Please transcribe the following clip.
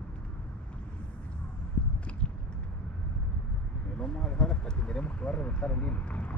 Lo vamos a dejar hasta que miremos que va a reventar el hilo.